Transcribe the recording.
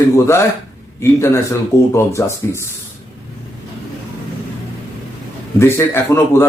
কোথায়? International court of justice. দেশের এখনো প্রধান।